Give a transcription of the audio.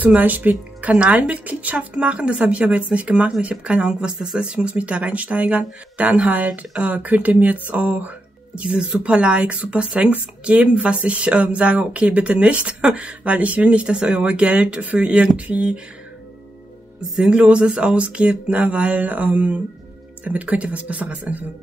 Zum Beispiel Kanalmitgliedschaft machen. Das habe ich aber jetzt nicht gemacht, weil ich habe keine Ahnung, was das ist. Ich muss mich da reinsteigern. Dann halt könnt ihr mir jetzt auch diese Super Like, Super Thanks geben, was ich sage, okay, bitte nicht, weil ich will nicht, dass ihr euer Geld für irgendwie Sinnloses ausgebt, ne, weil damit könnt ihr was Besseres